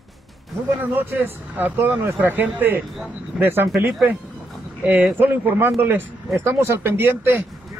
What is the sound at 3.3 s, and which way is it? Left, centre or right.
Speech, right.